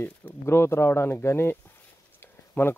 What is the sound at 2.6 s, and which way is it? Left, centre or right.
Speech, left.